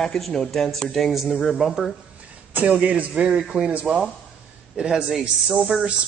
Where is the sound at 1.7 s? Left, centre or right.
Centre.